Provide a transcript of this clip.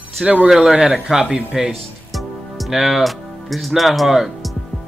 Today we're going to learn how to copy and paste. Now, this is not hard.